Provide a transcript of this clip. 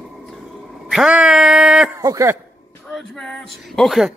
Hey! Okay. Grudge match. Okay.